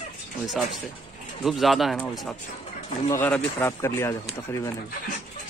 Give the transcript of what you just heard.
वो हिसाब से धूप ज़्यादा है ना, वो हिसाब से धूप वगैरह भी ख़राब कर लिया देखो तकरीबन अभी।